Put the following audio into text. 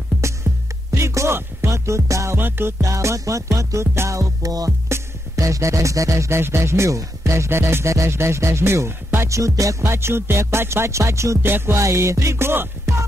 Brincou? Quanto tá, quanto tá, quanto tá o pó? 10, 10, 10, 10, 10, 10 mil. 10, 10, 10, 10, 10, 10 mil. Bate um teco, bate um teco, bate, bate, bate um teco aí. Brincou?